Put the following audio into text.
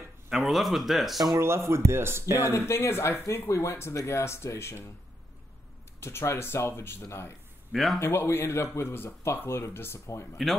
And we're left with this. And we're left with this. You know, and the thing is, I think we went to the gas station to try to salvage the night. Yeah. And what we ended up with was a fuckload of disappointment. You know